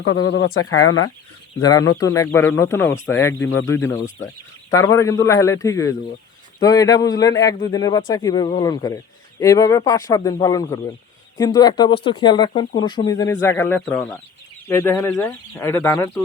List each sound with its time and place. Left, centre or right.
0.0 s speech: left
1.6 s speech: centre